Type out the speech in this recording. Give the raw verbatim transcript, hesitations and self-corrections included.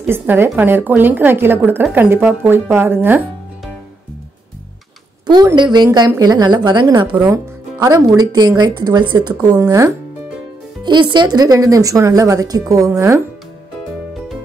Recipes நிறைய பண்ணியிருக்கோம். Link நான் கீழே கொடுக்குறேன், கண்டிப்பாக போய் பாருங்கள். பூண்டு வெங்காயம் எல்லாம் நல்லா வதங்கின அப்புறம் அரை மூடி தேங்காய் திருவல் சேர்த்துக்கோங்க. இது சேர்த்துட்டு ரெண்டு நிமிஷம் நல்லா வதக்கிக்கோங்க.